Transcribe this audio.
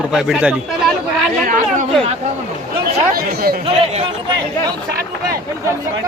रुपये बीट झाली. 960 रुपये.